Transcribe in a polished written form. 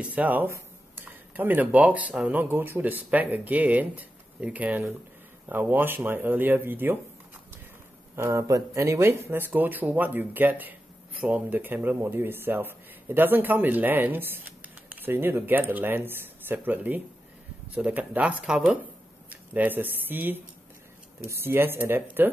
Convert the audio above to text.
Itself come in a box. I will not go through the spec again. You can watch my earlier video. But anyway, let's go through what you get from the camera module itself. It doesn't come with lens, so you need to get the lens separately. So the dust cover, there's a C to CS adapter.